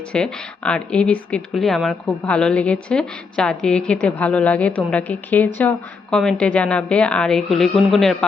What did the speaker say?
আর এই বিস্কিটগুলি আমার খুব ভালো লেগেছে, চা দিয়ে খেতে ভালো লাগে। তোমরা কি খেয়েছ? কমেন্টে জানাবে। আর এগুলি গুনগুনের।